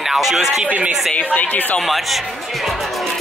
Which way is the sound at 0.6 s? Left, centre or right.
Right.